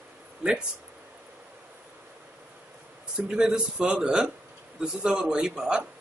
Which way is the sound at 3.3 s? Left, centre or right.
Centre.